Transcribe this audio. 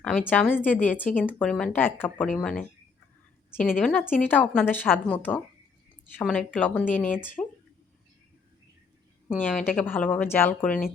আমি চামচ দিয়ে দিয়েছি, কিন্তু পরিমাণটা 1 কাপ পরিমাণে চিনি দেবেন না, চিনিটাও আপনাদের স্বাদ মতো। সামান্য একটু লবণ দিয়ে নিয়েছি। নিয়ে আমি এটাকে ভালোভাবে জাল করে নিচ্ছি।